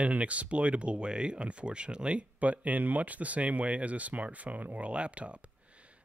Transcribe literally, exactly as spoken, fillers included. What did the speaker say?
In an exploitable way, unfortunately, but in much the same way as a smartphone or a laptop.